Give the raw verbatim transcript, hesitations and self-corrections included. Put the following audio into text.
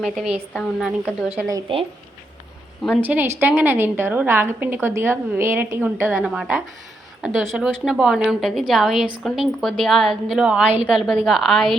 అయితే వేస్తూ ఉన్నాను. ఇంకా దోశలు అయితే మంచిగా ఇష్టంగానే తింటారు. రాగిపిండి కొద్దిగా వేరేటిగా ఉంటుంది అన్నమాట. దోశలు పోసినా బాగానే ఉంటుంది. జావ చేసుకుంటే ఇంకొద్దిగా అందులో ఆయిల్ కలపదిగా ఆయిల్.